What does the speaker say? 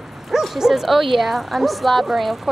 She says, oh yeah, I'm slobbering. Of course.